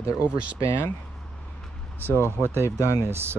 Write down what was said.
They're overspan. So what they've done is